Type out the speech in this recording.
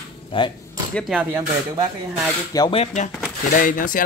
Đấy. Tiếp theo thì em về cho bác cái hai cái kéo bếp nhá. Thì đây nó sẽ.